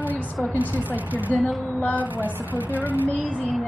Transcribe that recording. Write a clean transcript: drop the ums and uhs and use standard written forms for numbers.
You've spoken to is like, you're gonna love Wesaco. They're amazing.